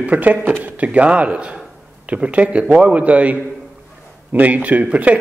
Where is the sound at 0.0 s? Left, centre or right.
Right.